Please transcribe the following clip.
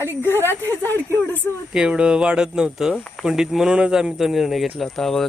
आणि घरात हे झाड केवढंसं होतं. केवढं वाढत नव्हतं कुंडीत, म्हणूनच आम्ही तो निर्णय घेतला होता. बघा.